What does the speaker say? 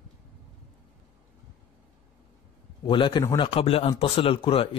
ولكن هنا قبل أن تصل الكرة.